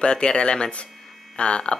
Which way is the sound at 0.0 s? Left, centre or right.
Left.